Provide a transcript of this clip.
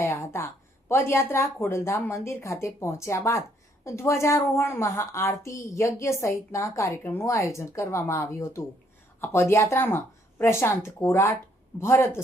હતા. પદયાત્રા ખોડલધામ મંદિર ખાતે પહોંચ્યા બાદ ધ્વજારોહણ, મહાઆરતી, યજ્ઞ સહિતના કાર્યક્રમનું આયોજન કરવામાં આવ્યું હતું. આ પદયાત્રામાં પ્રશાંત કોરાટ, ભરત.